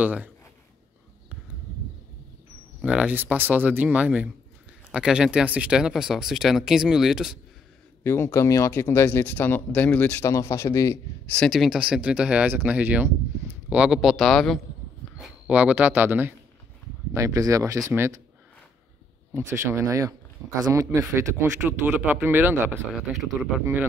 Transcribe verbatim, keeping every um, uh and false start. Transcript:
Garagem espaçosa demais mesmo. Aqui a gente tem a cisterna, pessoal. Cisterna quinze mil litros. Viu? Um caminhão aqui com dez litros, tá no, dez mil litros tá numa faixa de cento e vinte a cento e trinta reais aqui na região. Ou água potável ou água tratada, né? Da empresa de abastecimento. Como vocês estão vendo aí, ó. Uma casa muito bem feita, com estrutura para primeiro andar, pessoal. Já tem estrutura para primeiro andar.